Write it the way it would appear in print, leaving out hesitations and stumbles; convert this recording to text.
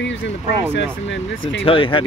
He was in the process, and then this came up. Until you had